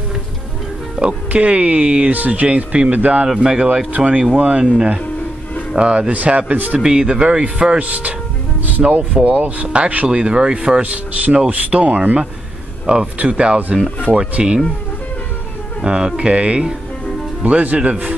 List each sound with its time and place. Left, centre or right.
1.0 s speech: right
2.4 s speech: right
6.1 s speech: right
6.8 s speech: centre
7.8 s speech: right
15.8 s speech: right